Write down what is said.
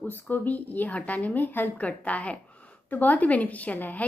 उसको भी ये हटाने में हेल्प करता है। तो बहुत ही बेनिफिशियल है।